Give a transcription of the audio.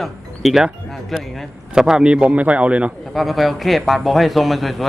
อีกแล้ว เครื่องอีกนะ สภาพนี้บอมไม่ค่อยเอาเลยเนาะ สภาพไม่ค่อยโอเคปาดบอกให้ทรงมันสวย